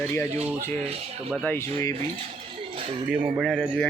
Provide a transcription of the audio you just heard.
દરિયા જેવું છે, તો બતાવીશું એ બી. તો વિડીયોમાં બન્યા રહેજો.